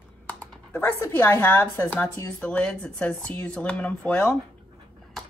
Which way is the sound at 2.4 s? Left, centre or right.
Centre.